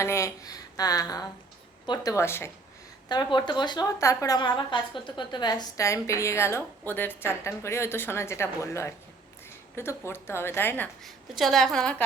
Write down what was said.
মানে পড়তে বসাই। তারপর পড়তে বসলো, তারপর আমার আবার কাজ করতে করতে ব্যাস টাইম পেরিয়ে গেল। ওদের চান টান করে ওই তো সোনা যেটা বললো আর কি, একটু তো পড়তে হবে তাই না? তো চলো এখন আমার।